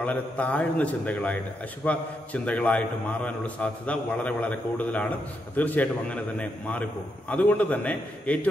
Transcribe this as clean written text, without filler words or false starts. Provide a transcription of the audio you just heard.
വളരെ താഴ്ന്ന ചിന്തകളായിട്ട്, അശുഭ ചിന്തകളായിട്ട് മാറാനുള്ള സാധ്യത വളരെ വളരെ കൂടുതലാണ്. തീർച്ചയായിട്ടും അങ്ങനെ തന്നെ മാറിപ്പോകും. അതുകൊണ്ട് തന്നെ ഏറ്റവും